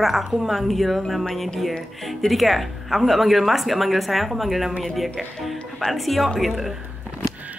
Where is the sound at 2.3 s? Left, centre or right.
Centre.